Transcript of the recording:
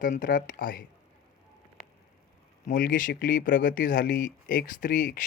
स्वातंत्र्यात आहे. मुलगी शिकली, प्रगती झाली. एक स्त्री.